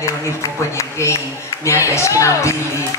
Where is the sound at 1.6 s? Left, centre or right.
Left.